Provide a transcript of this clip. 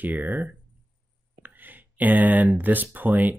Here. And this point